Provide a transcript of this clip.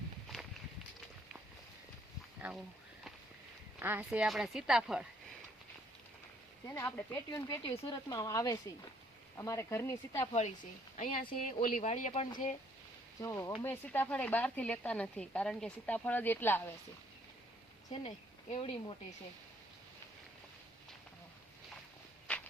આવો, આ છે આપણા સીતાફળ છે ને, આપણે પેટીયું ને પેટીયું સુરતમાં આવે છે. અમારે ઘરની સીતાફળી છે. અહીંયા છે, ઓલી વાડીએ પણ છે. જો અમે સીતાફળ એ બહારથી લેતા નથી, કારણ કે સીતાફળ જ એટલા આવે છે. છે ને, એવડી મોટી છે.